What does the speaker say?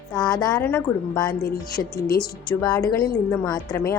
സാധാരണ കുടുംബാന്തരീക്ഷത്തിന്റെ ചുറ്റുപാടുകളിൽ നിന്ന് മാത്രമേ.